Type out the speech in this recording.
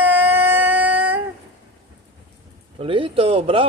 Solito, bravo.